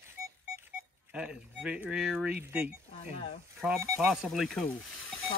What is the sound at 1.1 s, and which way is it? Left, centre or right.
Speech, centre.